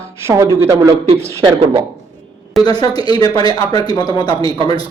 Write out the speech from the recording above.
সহযোগিতামূলক tips share করব। দর্শক, এই ব্যাপারে আপনার কি মতামত আপনি কমেন্টস।